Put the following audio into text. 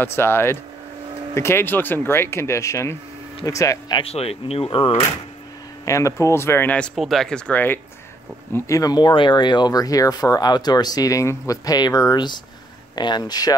Outside. The cage looks in great condition. Looks actually newer. And the pool's very nice. Pool deck is great. Even more area over here for outdoor seating with pavers and shelves.